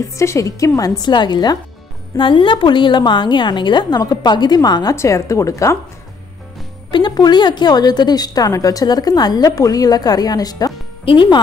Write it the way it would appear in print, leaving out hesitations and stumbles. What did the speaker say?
Taste ശരിക്കും മനസ്സിലാകില്ല. നല്ല പുളിയുള്ള മാങ്ങയാണെങ്കിൽ നമുക്ക് പകുതി മാങ്ങ ചേർത്ത് കൊടുക്കാം. പിന്നെ പുളിയൊക്കെ ഓരോരുത്തരുടെ ഇഷ്ടമാണ് കേട്ടോ. ചിലർക്ക് നല്ല പുളിയുള്ള കറിയാണ് ഇഷ്ടം. ഇനി